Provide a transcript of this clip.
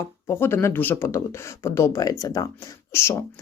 Погода не дуже подобається. Да. Ну що,